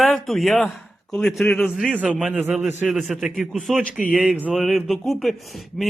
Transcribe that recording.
Четверту я, коли три розрізав, в мене залишилися такі кусочки, я їх зварив докупи. Мені